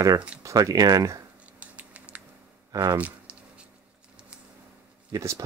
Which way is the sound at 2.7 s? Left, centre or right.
Right.